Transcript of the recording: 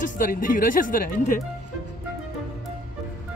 수달인데 유라시아 수달이 아닌데.